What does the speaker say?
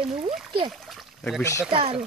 Łódkę Jakbyś starą.